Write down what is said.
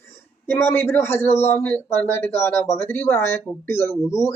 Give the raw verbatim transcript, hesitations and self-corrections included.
ഇമാം ഇബ്നു ഹജർ അള്ളാഹു പറഞ്ഞായിട്ട് കാണാം, വകതിരിവായ കുട്ടികൾ വുളൂ.